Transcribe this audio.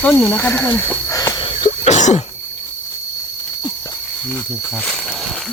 ต้นอยู่นะคะทุกคน นี่คือครับ